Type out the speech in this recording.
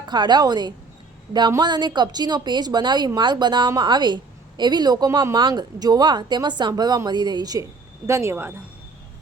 ખાડાઓને ડામર અને કપચીનો પેચ બનાવી માર્ગ બનાવવામાં આવે એવી લોકોમાં માંગ જોવા તેમજ સાંભળવા મળી રહી છે. ધન્યવાદ.